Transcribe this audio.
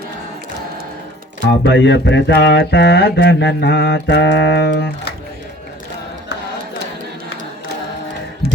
అభయ ప్రదాత గణనాథ.